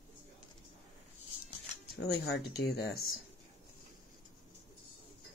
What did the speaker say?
It's really hard to do this.